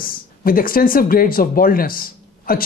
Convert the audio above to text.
With extensive grades of baldness.